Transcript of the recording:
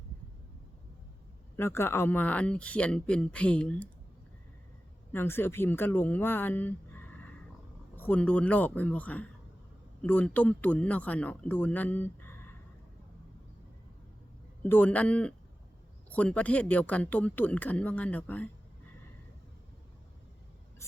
แล้วก็เอามาเขียนเป็นเพลง หนังสือพิมพ์ก็ลงว่าคนโดนหลอกแม่นบ่คะ โดนต้มตุ๋นเนาะค่ะเนาะ โดนคนประเทศเดียวกันต้มตุ๋นกันว่างั้นเถาะไป